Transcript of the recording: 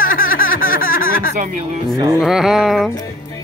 You win some, you lose some.